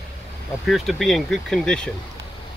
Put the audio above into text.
Appears to be in good condition.